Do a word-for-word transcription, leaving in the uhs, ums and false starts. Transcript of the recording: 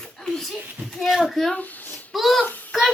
Neye bakıyorum? Bu.